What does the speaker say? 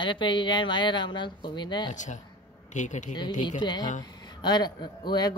अरे प्रेसिडेंट हमारे रामनाथ कोविंद है। अच्छा, ठीक है, ठीक है, ठीक है। हाँ। और वो है।